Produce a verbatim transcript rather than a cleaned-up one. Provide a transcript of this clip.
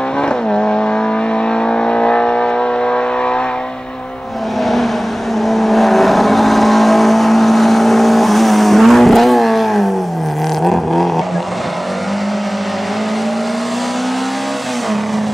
(no speech)